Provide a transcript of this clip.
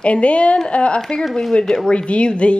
And then I figured we would review these.